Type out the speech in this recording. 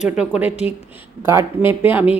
ছোটো করে ঠিক গাঁট মেপে আমি।